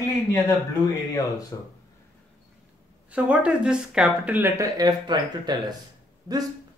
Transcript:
Near the blue area also. So what is this capital letter F trying to tell us? This